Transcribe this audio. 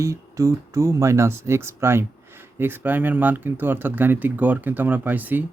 2 2 minus x prime, x প্রাইমের মান কিন্তু অর্থাৎ গাণিতিক গড় কিন্তু আমরা পাইছি।